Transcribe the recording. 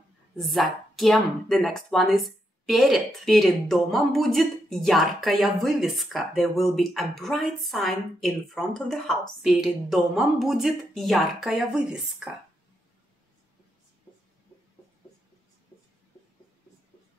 За кем? The next one is перед. Перед домом будет яркая вывеска. There will be a bright sign in front of the house. Перед домом будет яркая вывеска.